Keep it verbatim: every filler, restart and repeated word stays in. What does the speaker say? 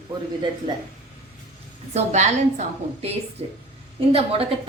ஒரு விதத்தில். So balance ஆகும் டேஸ்ட்டு. இந்த முடக்கத்தான்.